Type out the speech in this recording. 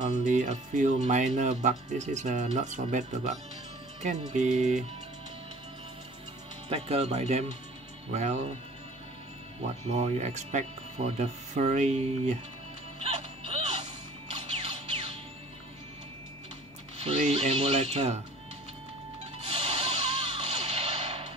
Only a few minor bug. This is a not so bad bug. Can be tackled by them. Well, what more you expect for the free emulator?